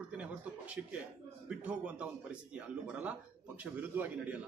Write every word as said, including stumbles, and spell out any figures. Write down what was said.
ಕೊಡ್ತೀನಿ ಹೊರತು ಪಕ್ಷಕ್ಕೆ ಬಿಟ್ಟು ಹೋಗುವಂಥ ಒಂದು ಪರಿಸ್ಥಿತಿ ಅಲ್ಲೂ ಬರಲ್ಲ, ಪಕ್ಷ ವಿರುದ್ಧವಾಗಿ ನಡೆಯಲ್ಲ.